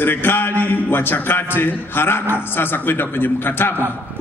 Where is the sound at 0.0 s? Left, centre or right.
Left.